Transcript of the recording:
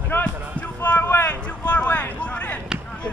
Too far away, too far away. Move it in.